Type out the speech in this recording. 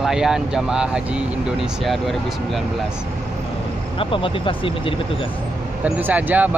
Pelayan Jamaah Haji Indonesia 2019. Apa motivasi menjadi petugas? Tentu saja.